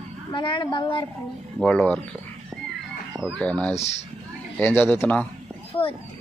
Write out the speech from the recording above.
మా నాన్న బంగారు పని. Gold work. Okay, nice. ఏం చదువుతున్నావు? ఫోర్త్.